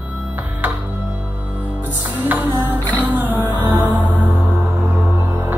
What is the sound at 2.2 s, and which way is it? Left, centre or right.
Music, right.